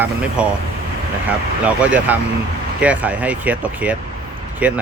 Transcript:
มันไม่พอ นะครับ เราก็จะทำแก้ไขให้เคสต่อเคส เคสไหน